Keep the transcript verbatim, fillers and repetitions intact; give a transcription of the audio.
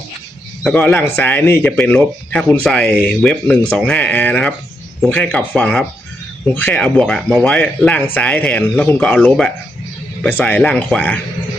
แล้วก็ล่างซ้ายนี่จะเป็นลบ ถ้าคุณใส่เวฟหนึ่งสองห้า อาร์ นะครับ คุณแค่กลับฝั่งครับ คุณแค่เอาบวกอะมาไว้ล่างซ้ายแทน แล้วคุณก็เอาลบอะ ไปใส่ล่างขวา